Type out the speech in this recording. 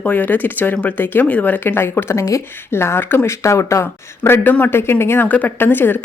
പോയവർ തിരിച്ചു വരുമ്പോഴത്തേക്കും ഇതുപോലൊക്കെ ഉണ്ടാക്കി കൊടുത്തിട്ടുണ്ടെങ്കിൽ എല്ലാവർക്കും ഇഷ്ടമാവും കേട്ടോ. ബ്രെഡും മുട്ടയൊക്കെ ഉണ്ടെങ്കിൽ നമുക്ക് പെട്ടെന്ന് ചെയ്തെടുക്കാൻ.